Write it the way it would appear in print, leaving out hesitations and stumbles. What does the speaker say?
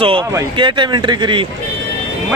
तो हाँ भाई। के टाइम एंट्री करी?